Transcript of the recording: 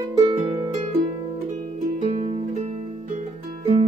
(no speech)